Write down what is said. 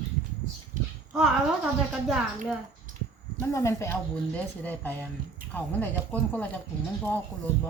พ่อเอาแล้วทำไปกันอย่างเลย มันว่ามันไปเอาบุญเด้สิได้ไปอันเขามันได้จะก้นคนละจะถุงมันพ่อกูรถบ่